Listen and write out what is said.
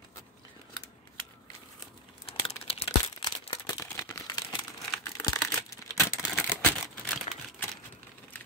(no speech)